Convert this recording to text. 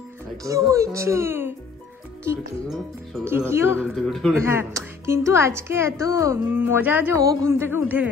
কি হয়েছে? কি হ্যাঁ, কিন্তু আজকে এত মজা যে ও ঘুম থেকে উঠে।